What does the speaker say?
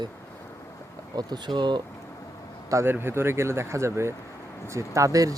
অথচ তাদের ভেতরে গেলে দেখা যাবে যে তাদের।